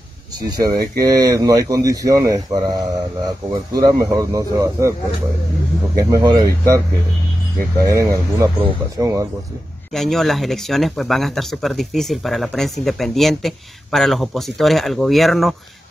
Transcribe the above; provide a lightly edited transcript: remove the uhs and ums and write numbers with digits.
Si se ve que no hay condiciones para la cobertura, mejor no se va a hacer, pues, porque es mejor evitar que caer en alguna provocación o algo así. Este año las elecciones pues van a estar súper difíciles para la prensa independiente, para los opositores al gobierno.